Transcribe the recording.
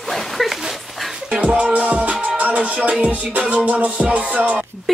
Like Christmas. Roll on. I know shorty and she doesn't want no so-so.